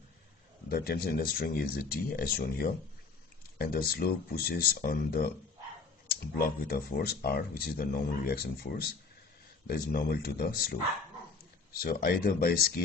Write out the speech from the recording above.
The tension in the string is T as shown here, and the slope pushes on the block with a force R, which is the normal reaction force that is normal to the slope. So either by scale